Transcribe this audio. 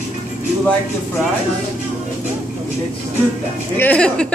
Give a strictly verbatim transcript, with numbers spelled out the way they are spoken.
You like the fries? It's good then.